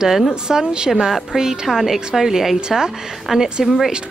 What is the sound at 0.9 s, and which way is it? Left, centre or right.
A woman's voice, centre.